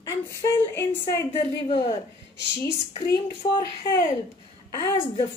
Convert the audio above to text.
And fell inside the river. She screamed for help as the